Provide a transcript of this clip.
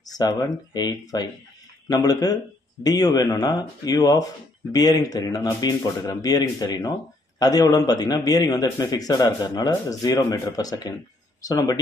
785. நம்மளுக்கு டியூ வேணும்னா you off bearing தெரியணும். நான் பின்னு போட்டுக்கிறேன். பியரிங் தெரியணும். அது எவ்வளோன்னு பார்த்தீங்கன்னா, பியரிங் வந்து எப்பவுமே ஃபிக்ஸடாக இருக்கிறதுனால 0 metre per second. So நம்ம.